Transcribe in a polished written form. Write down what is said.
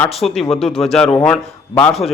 800થી વધુ ધ્વજારોહણ, 1200.